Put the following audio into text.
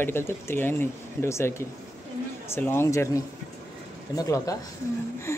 బయటకు వెళ్తే 3 అయింది ఇంటికి వచ్చేసరికి. It's long journey. 10 o'clock.